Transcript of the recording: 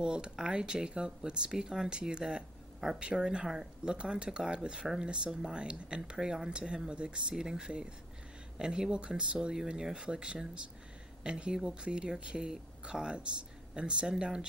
I, Jacob, would speak unto you that are pure in heart. Look unto God with firmness of mind, and pray unto him with exceeding faith. And he will console you in your afflictions, and he will plead your cause, and send down.